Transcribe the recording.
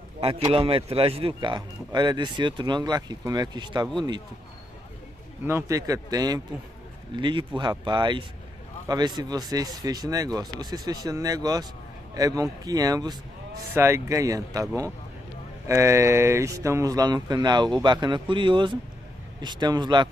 A quilometragem do carro. Olha desse outro ângulo aqui, como é que está bonito. Não perca tempo, ligue pro rapaz para ver se vocês fecham o negócio. Vocês fechando o negócio, é bom que ambos saem ganhando, tá bom? Estamos lá no canal O Bacana Curioso. Estamos lá.